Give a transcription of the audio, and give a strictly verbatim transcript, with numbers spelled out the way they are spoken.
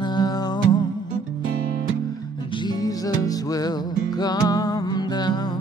Now, and Jesus will come down.